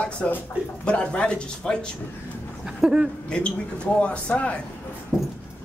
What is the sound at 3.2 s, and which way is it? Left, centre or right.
Speech, centre.